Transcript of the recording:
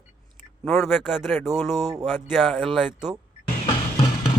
ನೋಡಬೇಕಾದ್ರೆ ಡೋಲು ವಾದ್ಯ ಎಲ್ಲ ಇತ್ತು.